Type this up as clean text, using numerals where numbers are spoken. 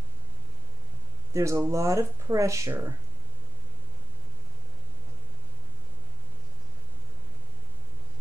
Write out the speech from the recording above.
There's a lot of pressure.